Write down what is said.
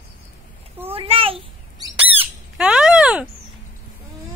ହଁ।